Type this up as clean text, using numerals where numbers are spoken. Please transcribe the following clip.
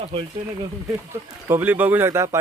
Public बघू शकता.